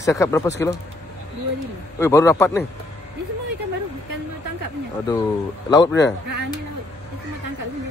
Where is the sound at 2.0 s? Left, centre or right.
Centre.